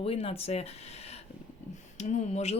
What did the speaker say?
Це, ну, можливо,